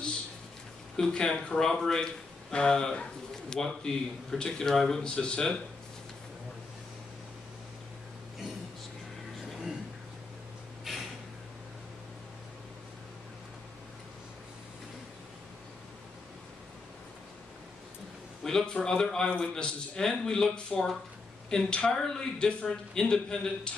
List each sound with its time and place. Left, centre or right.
0.9 s a man's voice: centre
10.9 s a sound: centre
18.4 s a man's voice: centre